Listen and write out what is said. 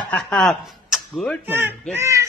Good mummy, good.